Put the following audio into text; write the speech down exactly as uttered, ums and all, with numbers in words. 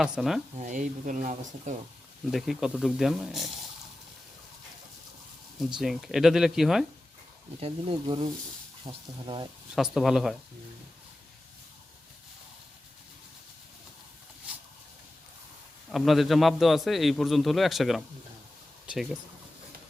আছে না? হ্যাঁ, এই বোতল না আছে তো। দেখি কতটুকু দেন। জিঙ্ক এটা দিলে কি হয়? এটা দিলে গরুর স্বাস্থ্য ভালো হয়। স্বাস্থ্য ভালো হয়। আপনাদের এটা মাপ দেওয়া আছে, এই পর্যন্ত হলো একশো গ্রাম। ঠিক আছে।